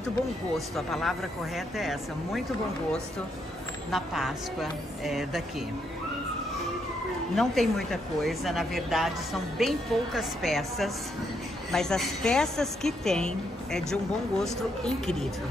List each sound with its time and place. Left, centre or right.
0.7 s speech: centre
3.9 s speech: centre
7.3 s speech: centre